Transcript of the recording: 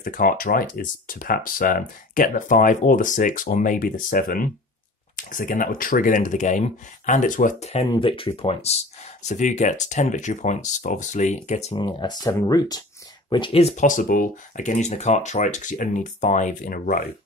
The Cartwright is to perhaps get the 5 or the 6 or maybe the 7, because again, that would trigger the end of the game, and it's worth 10 victory points. So if you get 10 victory points for obviously getting a 7 route, which is possible, again, using the Cartwright, because you only need 5 in a row.